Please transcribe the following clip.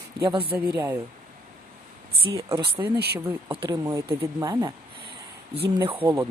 Я вас завіряю, ці рослини, що ви отримуєте від мене, їм не холодно.